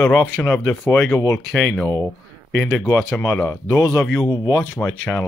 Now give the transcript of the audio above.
Eruption of the Fuego volcano in the Guatemala. Those of you who watch my channel